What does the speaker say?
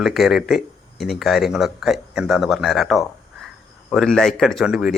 കയറിയിട്ട് ഇനി കാര്യങ്ങളൊക്കെ എന്താണെന്ന് പറഞ്ഞുതരാം കേട്ടോ. ഒരു ലൈക്ക് അടിച്ചുകൊണ്ട് വീഡിയോ.